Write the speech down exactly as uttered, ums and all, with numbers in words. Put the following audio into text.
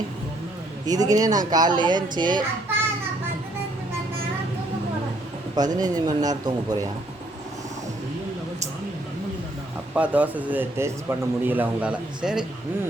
இதுக்குன்னே நான் காலைல ஏஞ்சி பதினஞ்சு மணி நேரம் தூங்க போறியா? அப்பா தோசை டேஸ்ட் பண்ண முடியல அவங்களால. சரி, ம்.